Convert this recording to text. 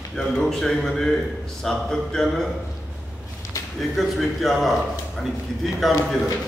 या लोकशाहीमध्ये सातत्यानं एकच व्यक्ती आला आणि कितीही काम केलं.